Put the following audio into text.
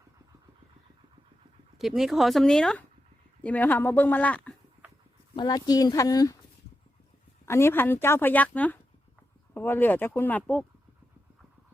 คลิปนี้ก็ขอสำนี้เนาะ ยายแมวพามาเบิ้งมะละ มะละจีนพันธุ์ อันนี้พันธุ์เจ้าพยัคฆ์เนาะ เพราะว่าเหลือจากคุณมาปุ๊บ